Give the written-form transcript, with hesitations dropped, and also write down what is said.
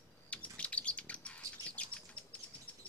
(no speech)